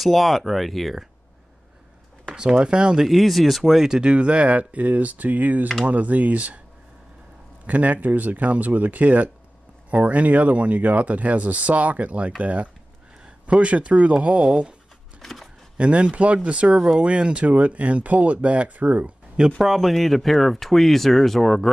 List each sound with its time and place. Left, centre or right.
0.0 s speech: centre
2.3 s speech: right
3.1 s speech: centre
3.9 s speech: right
7.6 s speech: right
15.2 s shuffling cards: centre
15.8 s speech: right
16.7 s speech: centre
17.0 s speech: right
19.6 s speech: centre